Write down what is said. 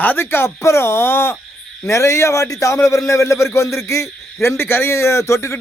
அதுக்கு அப்புறம் நிறைய வாட்டி தாமிரபரணியில் வெள்ளப்பெருக்கு வந்திருக்கு. ரெண்டு கரையை தொட்டுக்கிட்டு.